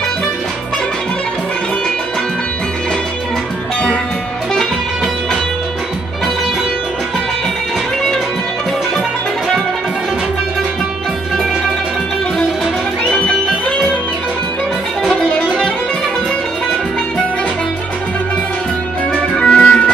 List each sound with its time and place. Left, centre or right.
4.6 s music: centre
15.1 s music: left
19.3 s music: left